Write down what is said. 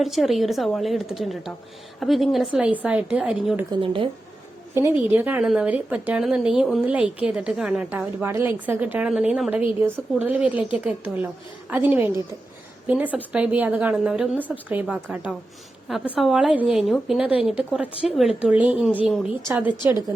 ഒരു ചെറിയൊരു സവാള എടുത്തിട്ടുണ്ട് കേട്ടോ. അപ്പോൾ ഇതിങ്ങനെ സ്ലൈസായിട്ട് അരിഞ്ഞു കൊടുക്കുന്നുണ്ട്. പിന്നെ വീഡിയോ കാണുന്നവർ പറ്റുകയാണെന്നുണ്ടെങ്കിൽ ഒന്ന് ലൈക്ക് ചെയ്തിട്ട് കാണാം കേട്ടോ. ഒരുപാട് ലൈക്സ് ഒക്കെ കിട്ടുകയാണെന്നുണ്ടെങ്കിൽ നമ്മുടെ വീഡിയോസ് കൂടുതൽ പേരിലേക്കൊക്കെ എത്തുമല്ലോ, അതിന് വേണ്ടിയിട്ട്. പിന്നെ സബ്സ്ക്രൈബ് ചെയ്യാതെ കാണുന്നവരൊന്ന് സബ്സ്ക്രൈബ് ആക്കാം കേട്ടോ. അപ്പോൾ സവാള അരിഞ്ഞു കഴിഞ്ഞു. പിന്നെ അത് കഴിഞ്ഞിട്ട് കുറച്ച് വെളുത്തുള്ളി ഇഞ്ചിയും കൂടി ചതച്ചെടുക്കുന്നു.